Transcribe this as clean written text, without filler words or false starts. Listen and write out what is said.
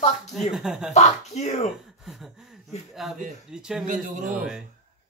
Fuck you. Fuck you. Betray me is 인간적으로 no way.